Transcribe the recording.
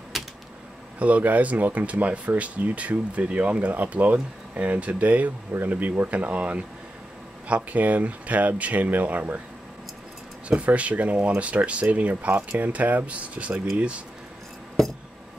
Hello guys, and welcome to my first YouTube video I'm going to upload, and today we're going to be working on Popcan tab chainmail armor. So first you're going to want to start saving your pop can tabs, just like these.